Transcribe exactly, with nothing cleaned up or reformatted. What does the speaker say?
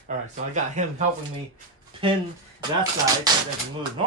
All right, so I got him helping me pin that side so it doesn't move.